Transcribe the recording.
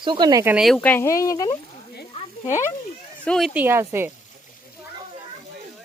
શું કને કને એવું કાંઈ હે અહીંયા કને? હે, શું ઇતિહાસ હે?